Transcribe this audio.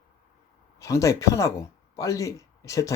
상당히 편하고 빨리 세탁.